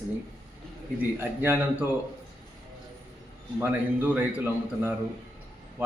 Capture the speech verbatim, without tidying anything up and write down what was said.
ఇది అజ్ఞానంతో మన హిందూ రైతులు అమ్ముతున్నారు.